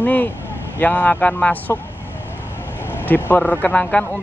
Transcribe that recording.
Ini yang akan masuk diperkenankan.